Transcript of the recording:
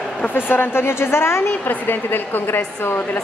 Professor Antonio Cesarani, presidente del Congresso della